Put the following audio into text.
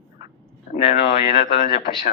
నేను ఈయనతోనే చెప్పేసాను.